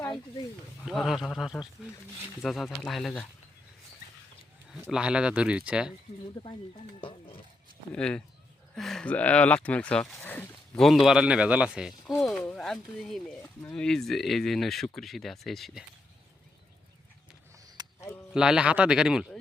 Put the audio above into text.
যা যা যা, লাহে লাহে যা, লাহে লাহে যা, ধরি হচ্ছে। এ লাত্তি মারছ, গন্ধ বাড়ালে না, ভেজাল আছে। কো, আমি তো দেখি নে। এই যে শুক্র সিধে আছে, এই সিধে লাইলে হাতা দেখারি মূল।